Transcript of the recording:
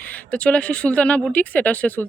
তো চলে আসি সুলতানা বুটিক্স, এটা হচ্ছে।